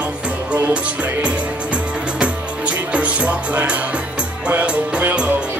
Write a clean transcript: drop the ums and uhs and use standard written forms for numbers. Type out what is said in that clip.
Furrows lane, deeper swampland where the willow.